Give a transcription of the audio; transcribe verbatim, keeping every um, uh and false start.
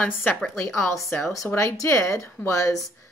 Separately also. So what I did was